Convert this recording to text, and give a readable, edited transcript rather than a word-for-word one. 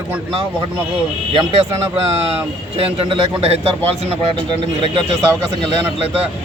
అనుకుంటున్నాం. ఒకటి మాకు ఎంటీఎస్ అయినా చేయించండి, లేకుంటే హెచ్ఆర్ పాలసీని ప్రకటించండి. మీకు రెగ్యులర్ చేసే అవకాశం లేనట్లయితే.